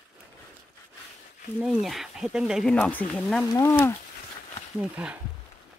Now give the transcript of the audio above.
อยู่ในหญ้า เฮ็ดจั่งใดพี่น้องสิเห็นนำเนาะ นี่ค่ะ